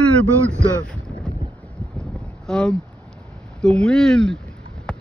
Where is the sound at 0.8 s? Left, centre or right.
Centre.